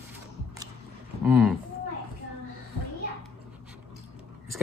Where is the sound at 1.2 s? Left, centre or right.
Centre.